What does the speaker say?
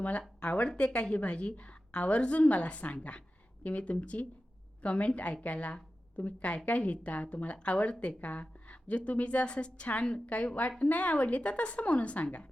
तुम्हाला आवडते का ही भाजी? आवर्जून मला सांगा की मी तुमची कमेंट ऐकायला, तुम्ही काय काय लिहिता, तुम्हाला आवडते का? म्हणजे तुम्ही जर असं छान काही वाट नाही आवडली तर तसं म्हणून सांगा.